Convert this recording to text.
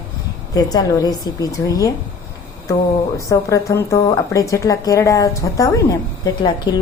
તે ચાલો રેસીપી જોઈએ. તો સૌપ્રથમ તો આપણે જેટલા કેરડા જોતા હોય ને તેટલા કિલો.